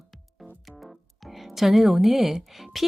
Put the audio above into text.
저는 오늘